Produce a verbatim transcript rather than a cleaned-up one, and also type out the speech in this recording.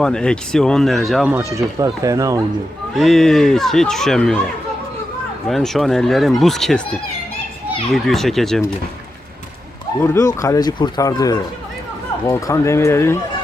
An eksi on derece ama çocuklar fena oynuyor. Hiç hiç üşenmiyorlar. Ben şu an ellerim buz kesti. Bu videoyu çekeceğim diye. Vurdu, kaleci kurtardı. Volkan Demirel'in.